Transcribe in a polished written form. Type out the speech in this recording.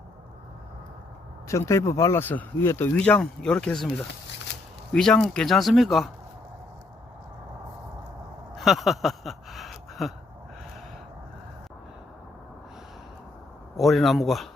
청테이프 발라서 위에 또 위장 이렇게 했습니다. 위장 괜찮습니까? 오리나무가.